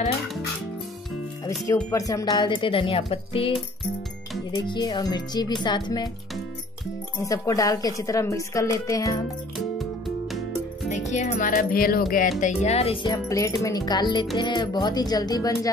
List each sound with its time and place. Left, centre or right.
1.7 s speech: centre
4.6 s speech: centre
7.2 s speech: centre
9.8 s music: centre
10.9 s speech: left